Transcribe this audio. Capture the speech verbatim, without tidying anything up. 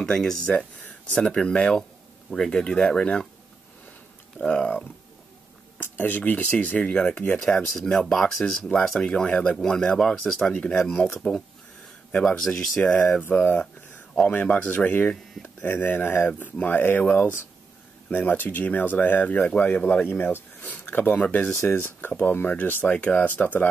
Thing is, is that send up your mail. We're gonna go do that right now. Um, as you, you can see here, you got a, you got a tab that says mailboxes. Last time you could only have like one mailbox. This time you can have multiple mailboxes. As you see, I have uh, all mailboxes right here, and then I have my A O Ls, and then my two Gmails that I have. You're like, wow, you have a lot of emails. A couple of them are businesses. A couple of them are just like uh, stuff that I.